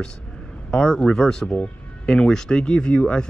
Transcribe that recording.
are reversible, in which they give you, I